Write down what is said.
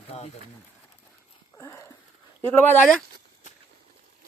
इकडं बा दादा.